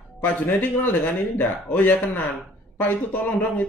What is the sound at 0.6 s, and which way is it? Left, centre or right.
Speech, left.